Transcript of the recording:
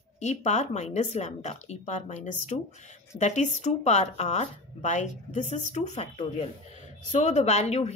E power minus lambda, e power minus 2, that is 2 power r by this is 2 factorial. So the value